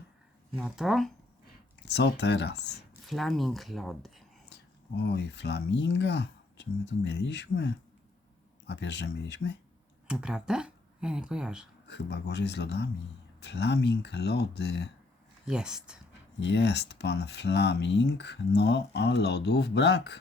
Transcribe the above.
No to Co teraz? Flaming lody. Oj, flaminga? Czy my tu mieliśmy? A wiesz, że mieliśmy? Naprawdę? Ja nie kojarzę. Chyba gorzej z lodami. Flaming lody. Jest. Jest pan Flaming, no a lodów brak.